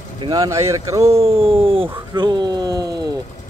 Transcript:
Dengan air keruh. Duh.